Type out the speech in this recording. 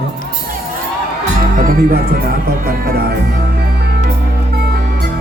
ถ้าบ่มีวาสนาต่อกันก็ได้